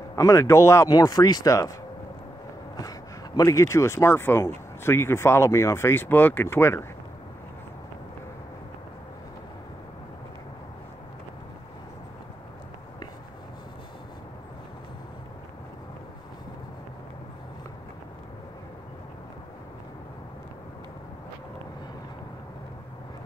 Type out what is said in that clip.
I'm going to dole out more free stuff. I'm going to get you a smartphone so you can follow me on Facebook and Twitter.